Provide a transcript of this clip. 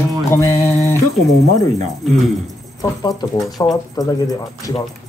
ごめん。結構もう丸いな。うん。パッパッとこう触っただけで、あ、違う。